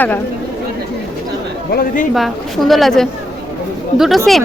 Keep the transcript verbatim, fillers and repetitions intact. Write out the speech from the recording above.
টাকা। বাহ, খুব সুন্দর লাগছে। দুটো সেম।